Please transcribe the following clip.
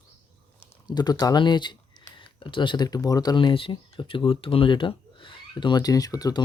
দুটো তালা নিয়েছি, তার সাথে একটু বড় তালা নিয়েছি। সবচেয়ে গুরুত্বপূর্ণ যেটা, তোমার জিনিসপত্র।